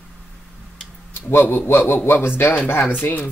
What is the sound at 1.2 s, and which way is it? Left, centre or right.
Speech, left.